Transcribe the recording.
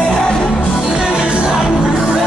Live his life.